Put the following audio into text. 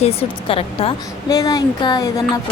చేసుడు కరెక్టా, లేదా ఇంకా ఏదన్నా?